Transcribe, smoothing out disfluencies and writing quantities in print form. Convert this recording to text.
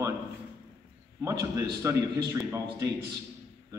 Much of the study of history involves dates. The